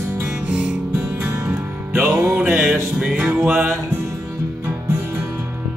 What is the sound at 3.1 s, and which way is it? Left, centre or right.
Music, centre.